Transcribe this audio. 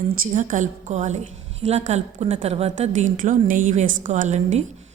మంచిగా కలుపుకోవాలి. ఇలా కలుపుకున్న తర్వాత దీంట్లో నెయ్యి వేసుకోవాలండి.